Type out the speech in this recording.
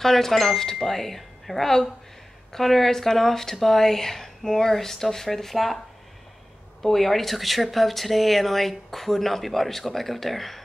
Conor's gone off to buy, hello. Conor's gone off to buy more stuff for the flat. But we already took a trip out today and I could not be bothered to go back out there.